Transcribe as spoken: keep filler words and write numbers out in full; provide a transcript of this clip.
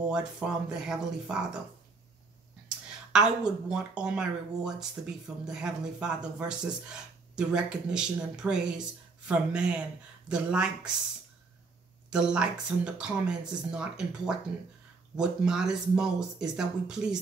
From the Heavenly Father. I would want all my rewards to be from the Heavenly Father versus the recognition and praise from man. The likes, the likes and the comments is not important. What matters most is that we please